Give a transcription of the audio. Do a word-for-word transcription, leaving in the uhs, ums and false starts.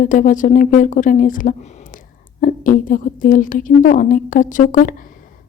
দেওয়ার জন্যই বের করে নিয়েছিলাম। আর এই দেখো, তেলটা কিন্তু অনেক কার্যকর।